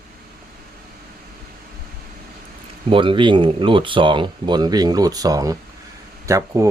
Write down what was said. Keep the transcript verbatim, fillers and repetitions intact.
บนวิ่งลูดสองบนวิ่งลูดสอง จับคู่